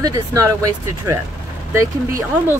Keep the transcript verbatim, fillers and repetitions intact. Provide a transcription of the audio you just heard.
That it's not a wasted trip. They can be almost